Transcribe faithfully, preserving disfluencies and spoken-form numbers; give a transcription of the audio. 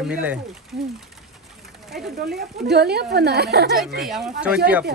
মিলে। ডলিয়াপু না, চৈতি আপু।